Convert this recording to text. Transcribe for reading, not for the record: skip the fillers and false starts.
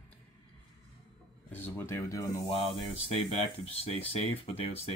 This is what they would do in the wild. They would stay back to stay safe, but they would stay